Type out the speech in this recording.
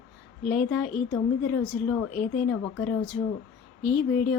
లేదా ఈ 9 రోజుల్లో ఏదైనా ఒకరోజు ఈ వీడియో.